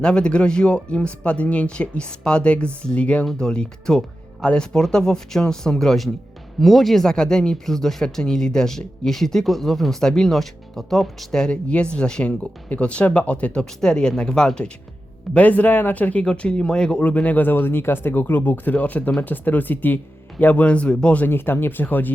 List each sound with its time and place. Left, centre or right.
0.0 s speech: centre
21.2 s speech: left